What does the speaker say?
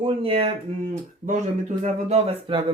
Ogólnie, Boże, my tu zawodowe sprawy.